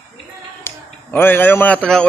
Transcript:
Okay, kayo mga taga.